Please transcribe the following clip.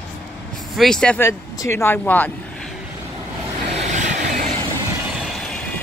37291.